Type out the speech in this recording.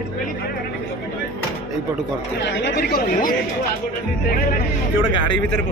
ଏଇପଟୁ କରିଦିଅ। ଗୋଟେ ଗାଡ଼ି ଭିତରେ।